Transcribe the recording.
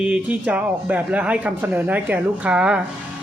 ที่จะออกแบบและให้คำเสนอแนะแก่ลูกค้า